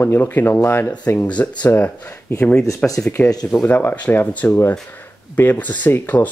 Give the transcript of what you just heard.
When you're looking online at things that you can read the specifications, but without actually having to be able to see it close.